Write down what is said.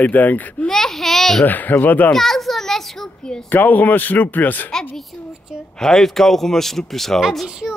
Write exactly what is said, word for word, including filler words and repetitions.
Ik denk. Nee. Wat dan? Kauwgom met snoepjes. Kauwgom met snoepjes. En bisoertje. Hij heeft kauwgom met snoepjes gehaald. En.